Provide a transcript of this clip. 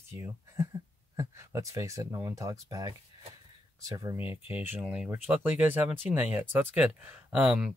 You. Let's face it, no one talks back except for me occasionally, which luckily you guys haven't seen that yet, so that's good.